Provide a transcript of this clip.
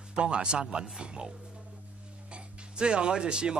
幫阿山揾父母。最後我就希望。